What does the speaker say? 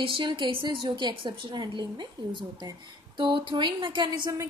Special cases जो कि exception handling में यूज होते हैं। तो थ्रोइंग मैकेनिज्म में।